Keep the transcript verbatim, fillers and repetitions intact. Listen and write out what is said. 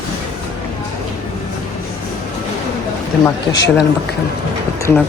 Bir de makyaj şeylerine bakayım. Tırnak.